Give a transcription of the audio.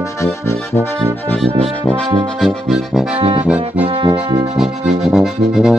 (no speech)